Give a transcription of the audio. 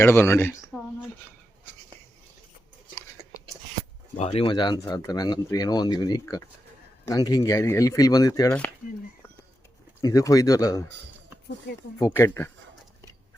ಹೇಳ್ಬ ನೋಡಿ, ಭಾರಿ ಮಜಾ ಅನ್ಸತ್ತೆ ನಂಗಂತೂ. ಏನೋ ಒಂದು ಯುನೀಕ್. ನಂಗೆ ಹಿಂಗೆ ಎಲ್ಲಿ ಫೀಲ್ ಬಂದಿತ್ತು ಹೇಳ? ಇದಕ್ಕೆ ಹೋಗಿದ್ವಲ್ಲ, ಫುಕೆಟ್.